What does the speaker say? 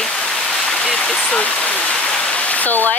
It is so cool. So what?